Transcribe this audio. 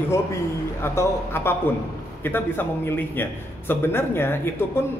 Hobi atau apapun. Kita bisa memilihnya. Sebenarnya itu pun.